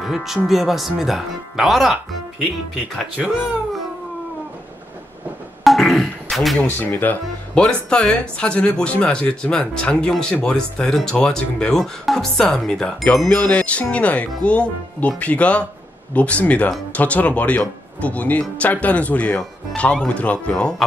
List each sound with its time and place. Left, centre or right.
0.0 s speech: centre
5.6 s a sound: centre
6.9 s speech: left
7.5 s wind chime: centre
16.1 s speech: centre